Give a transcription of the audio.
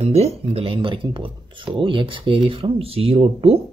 இந்த லைன் வரைக்கும் போகுது. So x vary from 0 to